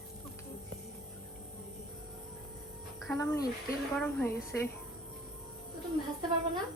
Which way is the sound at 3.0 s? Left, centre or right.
Centre.